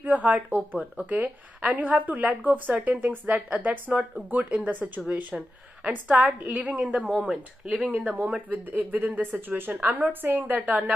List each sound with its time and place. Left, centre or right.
0.0 s a woman's voice: right
8.5 s a woman's voice: right